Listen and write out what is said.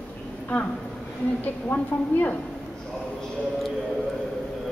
Ah, can I take one from here?